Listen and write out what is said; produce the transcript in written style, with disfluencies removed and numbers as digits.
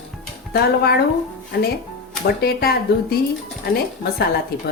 તલવાળું અને બટેટા, દૂધી અને મસાલાથી.